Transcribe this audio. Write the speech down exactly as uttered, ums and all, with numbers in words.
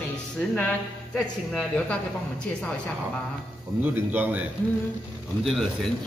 美食呢？再请呢刘大哥帮我们介绍一下好吗？我们鹿鼎庄呢，嗯，我们这个咸。